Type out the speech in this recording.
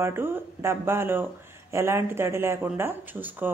పాటు డబ్బాలో ఎలాంటి తడి లేకుండా చూసుకోవాలి.